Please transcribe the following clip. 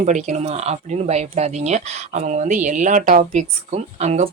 படிக்கணுமா அப்படின்னு பயப்படாதீங்க. அவங்க வந்து எல்லா டாபிக்ஸ்க்கும் அங்கே.